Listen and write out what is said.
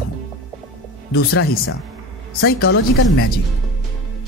हूँ। दूसरा हिस्सा, साइकोलॉजिकल मैजिक।